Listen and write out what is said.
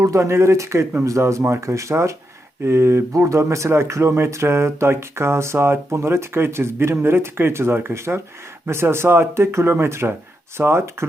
Burada nelere dikkat etmemiz lazım arkadaşlar? Burada mesela kilometre, dakika, saat bunlara dikkat edeceğiz. Birimlere dikkat edeceğiz arkadaşlar. Mesela saatte kilometre, saat.